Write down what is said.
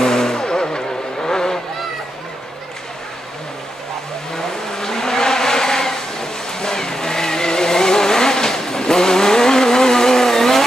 (no speech)